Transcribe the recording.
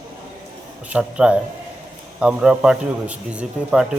7টায় আমরা party office, BJP party.